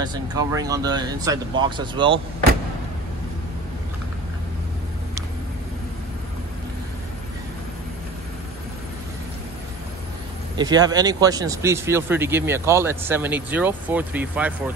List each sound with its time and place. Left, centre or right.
0.0 s speech: centre
10.5 s speech: centre